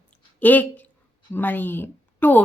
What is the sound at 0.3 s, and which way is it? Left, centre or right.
A woman's voice, left.